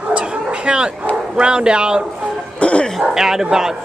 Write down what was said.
Round out, add about